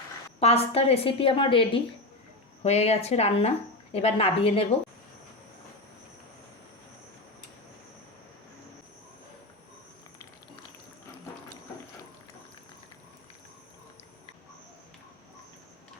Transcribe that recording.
Pasta recipe আমার ready হয়ে গেছে রান্না। এবার নামিয়ে নেব।